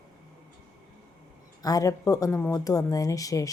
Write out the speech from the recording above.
അരപ്പ് ഒന്ന് മൂത്ത് വന്നതിന് ശേഷം.